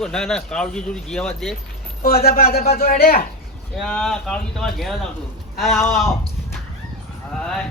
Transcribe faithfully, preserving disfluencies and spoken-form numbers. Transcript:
ના ના, કાળુજી જોડે જી અવાજ દે. ઓ અજાપા, અજાપા, જો હેડે. એ આ કાળુજી તમારા ઘેર જ આવતું. હા, આવો આવો. હાય.